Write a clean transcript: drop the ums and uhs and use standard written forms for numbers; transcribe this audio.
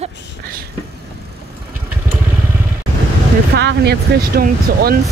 Wir fahren jetzt Richtung zu uns.